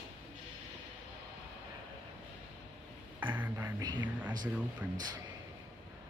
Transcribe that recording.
And I'm here as it opens.